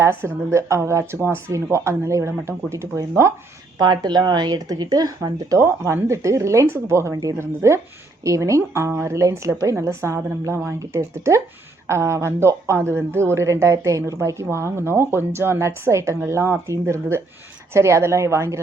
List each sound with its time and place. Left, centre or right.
0.0 s speech: right
3.8 s speech: right
5.5 s speech: right